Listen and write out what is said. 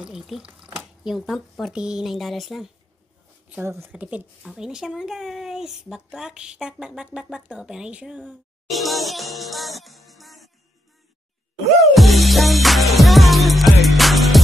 80. Yung pump, $49 lang. So, katipid. Okay na siya mga guys. Back to action. Back, back, back, back, back to operation.